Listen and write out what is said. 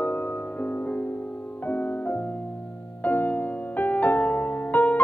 (no speech)